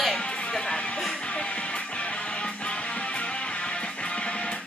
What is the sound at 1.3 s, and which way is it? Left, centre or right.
Music, centre.